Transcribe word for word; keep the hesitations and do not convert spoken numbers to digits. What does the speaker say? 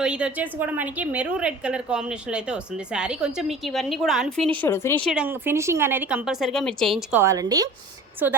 ఇది వచ్చేసి కూడా మనకి maroon red colour కాంబినేషన్లో అయితే వస్తుంది శారీ. కొంచెం మీకు ఇవన్నీ కూడా unfinished, finishing finishing అనేది కంపల్సరీగా మీరు చేయించుకోవాలండి. సో.